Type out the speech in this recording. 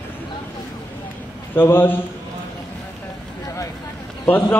शाबाश। First.